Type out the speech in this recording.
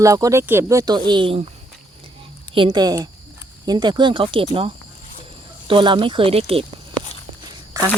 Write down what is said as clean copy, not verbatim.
เราก็ได้เก็บด้วยตัวเอง เห็นแต่เพื่อนเขาเก็บเนาะ ตัวเราไม่เคยได้เก็บ ครั้ง